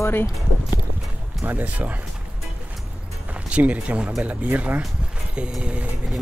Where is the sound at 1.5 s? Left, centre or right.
Right.